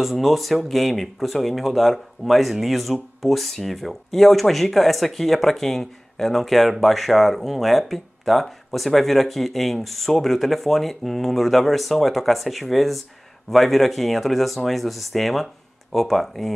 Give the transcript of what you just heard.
No seu game, para o seu game rodar o mais liso possível. E a última dica, essa aqui é para quem não quer baixar um app, tá? Você vai vir aqui em sobre o telefone, número da versão, vai tocar 7 vezes, vai vir aqui em atualizações do sistema, opa,